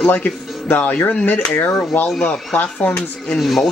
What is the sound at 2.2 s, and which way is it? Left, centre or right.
Speech, left.